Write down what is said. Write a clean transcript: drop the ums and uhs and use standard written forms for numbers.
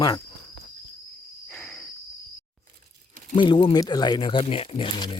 มาก ไม่รู้ว่าเม็ดอะไรนะครับ เนี่ย